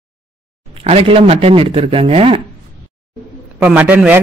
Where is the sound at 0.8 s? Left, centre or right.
Right.